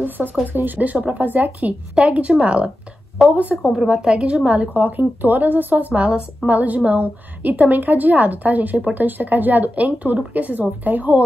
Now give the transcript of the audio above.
Essas coisas que a gente deixou pra fazer aqui. Tag de mala. Ou você compra uma tag de mala e coloca em todas as suas malas, mala de mão e também cadeado, tá, gente? É importante ter cadeado em tudo, porque vocês vão ficar aí.